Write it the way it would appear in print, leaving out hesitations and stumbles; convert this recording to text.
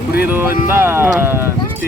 ಕುರಿಯಿಂದ.